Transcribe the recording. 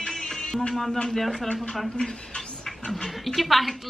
Ama madem diğer tarafa farklı yapıyoruz. İki farklı.